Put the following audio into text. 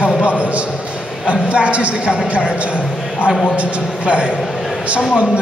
Help others. And that is the kind of character I wanted to play. Someone.